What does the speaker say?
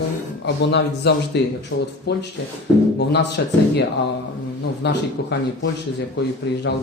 Або навіть завжди, якщо от в Польщі, бо в нас ще це є, а ну, в нашій коханій Польщі, з якої приїжджали.